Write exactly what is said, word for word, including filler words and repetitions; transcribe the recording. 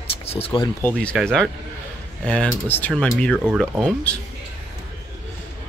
So let's go ahead and pull these guys out, and let's turn my meter over to ohms.